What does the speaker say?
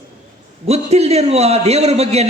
ಗೊತ್ತಿಲ್ಲದೆ ಇರುವ ದೇವರ ಬಗ್ಗೆ.